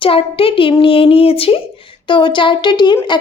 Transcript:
4টে ডিম নিয়ে নিয়েছি। তো 4টে ডিম।